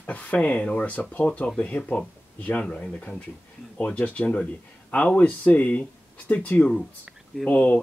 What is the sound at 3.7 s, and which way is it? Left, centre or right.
Speech, left.